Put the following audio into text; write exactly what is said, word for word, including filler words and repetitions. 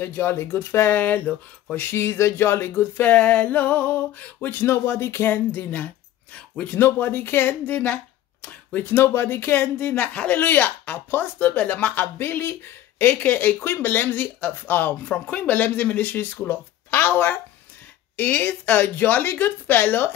A jolly good fellow, for she's a jolly good fellow, which nobody can deny, which nobody can deny, which nobody can deny. Hallelujah. Apostle Belema Abili, A K A Queen Belemzy, uh, um, from Queen Belemzy Ministry School of Power, is a jolly good fellow.